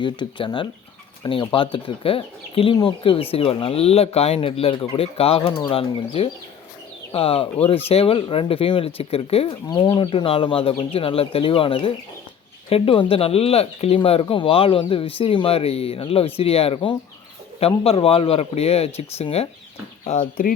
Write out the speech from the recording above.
YouTube channel. இப்போ நீங்கள் பார்த்துட்ருக்க கிளிமூக்கு விசிறிவால் நல்ல காய் நெட்டில் இருக்கக்கூடிய காகநூலான் குஞ்சு. ஒரு சேவல் 2 ஃபீமேல் சிக்கு இருக்குது. 3 to 4 மாத குஞ்சு, நல்ல தெளிவானது. ஹெட்டு வந்து நல்ல கிளிமாக இருக்கும். வால் வந்து விசிறி மாதிரி நல்ல விசிறியாக இருக்கும். டெம்பர் வால் வரக்கூடிய சிக்ஸுங்க. 3.